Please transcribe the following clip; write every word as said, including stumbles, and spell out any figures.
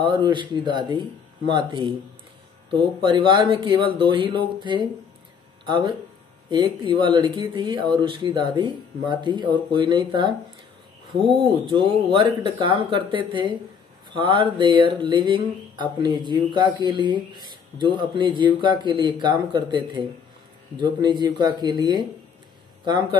और उसकी दादी माँ थी। तो परिवार में केवल दो ही लोग थे। अब एक युवा लड़की थी और उसकी दादी माँ थी और कोई नहीं था। हु जो वर्कड काम करते थे, for their living अपनी जीविका के लिए, जो अपनी जीविका के लिए काम करते थे, जो अपनी जीविका के लिए काम कर।